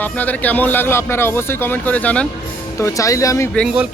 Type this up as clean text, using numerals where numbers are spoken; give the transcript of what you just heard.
আপনাদের কেমন লাগলো আপনারা অবশ্যই কমেন্ট করে জানান। তো চাইলে আমি বেঙ্গল।